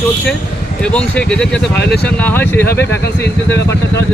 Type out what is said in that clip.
চলছে এবং সেই গেজেট যাতে ভায়োলেশন না হয় সেইভাবে ভ্যাকান্সি ইনক্রিজের ব্যাপারটা তারা।